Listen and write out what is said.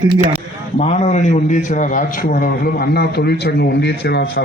இந்திய மாணவரணி ஒன்றிய செயலாளர் ராஜ்குமார் அவர்களும், அண்ணா தொழிற்சங்க ஒன்றிய செயலாளர்.